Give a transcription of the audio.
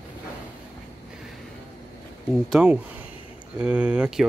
Então, aqui, ó.